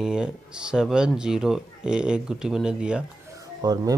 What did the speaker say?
है। 70 ये एक गुटी मैंने दिया और मैं।